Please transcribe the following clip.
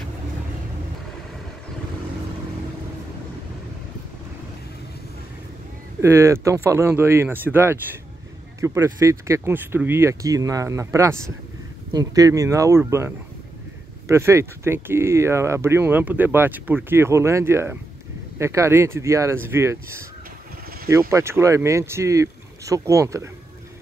Estão falando aí na cidade que o prefeito quer construir aqui na praça um terminal urbano. Prefeito, tem que abrir um amplo debate, porque Rolândia é carente de áreas verdes. Eu particularmente sou contra.